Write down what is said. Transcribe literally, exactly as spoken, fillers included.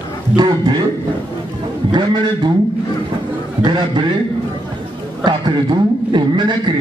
Dobe, Gemeredou, Gerabré, Kakredou et Menekre.